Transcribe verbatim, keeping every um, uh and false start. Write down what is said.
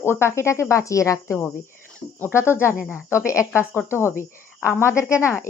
ওই পাখিটাকে বাঁচিয়ে রাখতে হবে। ওটা তো জানে না, তবে এক কাজ করতে হবে আমাদেরকে না।